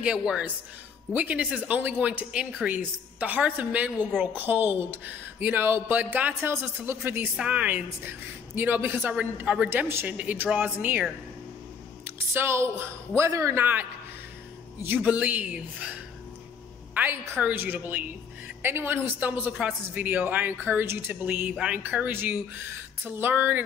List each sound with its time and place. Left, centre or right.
0.0 s speech: centre; by 7.0 s right
7.3 s speech: centre
9.7 s a woman's voice: right
10.0 s speech: right
12.0 s a woman's voice: right
15.0 s speech: centre
16.9 s a woman's voice: right
19.1 s speech: right
22.1 s speech: right